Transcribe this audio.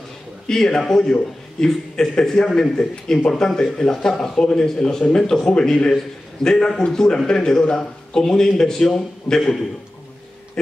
Y el apoyo, y especialmente importante en las capas jóvenes, en los segmentos juveniles, de la cultura emprendedora como una inversión de futuro.